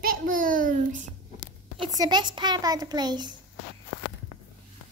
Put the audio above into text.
Bedrooms. It's the best part about the place.